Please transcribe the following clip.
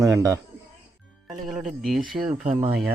കണ്ട മലയാളികളുടെ ദേശീയ വിഭവമായ.